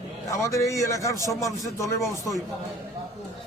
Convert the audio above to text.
আমাদের এই এলাকার সব মানুষের জলের ব্যবস্থা হইব।